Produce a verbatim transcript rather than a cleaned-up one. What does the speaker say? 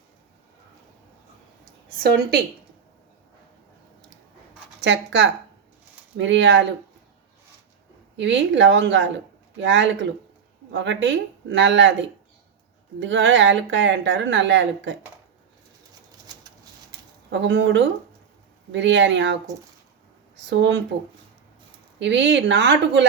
సొంటి, చెక్క, మిరియాలు, ఇవి లవంగాలు, యాలకులు ఒకటి నల్లది, ఇదిగో యాలక్కాయ అంటారు, నల్ల యాలక్కాయ ఒక మూడు, బిర్యానీ ఆకు, సోంపు. ఇవి నాటు గులాబీ.